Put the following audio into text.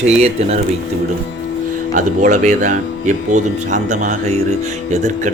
திணற வைத்துவிடும். அதுபோலவே தான் எப்போதும் சாந்தமாக இரு. எதற்கெடுத்தாலும்.